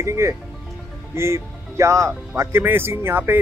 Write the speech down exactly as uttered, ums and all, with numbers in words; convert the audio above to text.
देखेंगे कि क्या वाकई में सीन यहाँ पे।